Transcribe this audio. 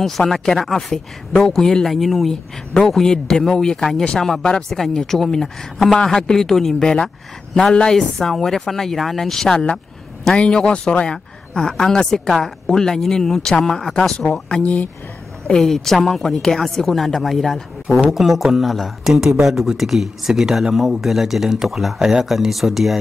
Fana kɛra an fɛ, dɔw tun ye laɲiniw ye, dɔw tun ye dɛmɛw ye k'a ɲɛsin an ma, baara bɛ se ka ɲɛ cogo min na. An b'an hakili to nin bɛɛ la. N'Ala ye san wɛrɛ fana yira an na, inshallah, n'an ye ɲɔgɔn sɔrɔ yan, an ka se ka o laɲini ninnu caman a k'a sɔrɔ an ye caman kɔni kɛ an seko n'an damayira la. O hukumu kɔnɔna la, Tintiba dugutigi sigidalamaw bɛɛ lajɛlen tɔgɔ la, a y'a ka nisɔndiya.